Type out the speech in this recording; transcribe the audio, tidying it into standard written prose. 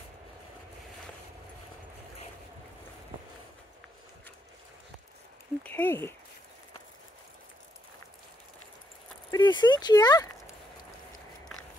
Okay. What do you see, Gia?